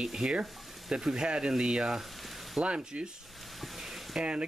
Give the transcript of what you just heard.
Here that we've had in the lime juice, and